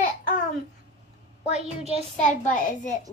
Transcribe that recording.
What you just said, but is it